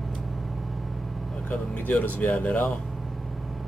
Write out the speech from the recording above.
Bakalım, gidiyoruz bir yerlere ama.